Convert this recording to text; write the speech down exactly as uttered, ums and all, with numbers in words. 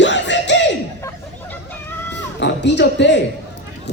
연습 게임! 아, 삐졌대.